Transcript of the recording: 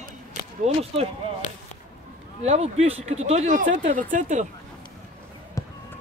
Долу стой. Ляво биш, като дойде на центъра, на центъра.